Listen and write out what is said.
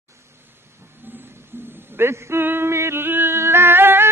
بسم الله.